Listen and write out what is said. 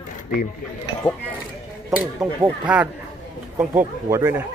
ตีนพกต้องพกผ้า ต้องพกหัวด้วยนะ